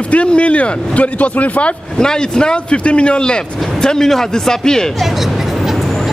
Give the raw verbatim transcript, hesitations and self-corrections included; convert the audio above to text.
fifteen million. It was twenty-five, now it's now fifteen million left. ten million has disappeared.